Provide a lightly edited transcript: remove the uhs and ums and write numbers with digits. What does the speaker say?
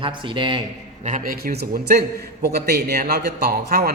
ครับสีแดงนะครับ AQ0 ซึ่งปกติเนี่ยเราจะต่อเข้า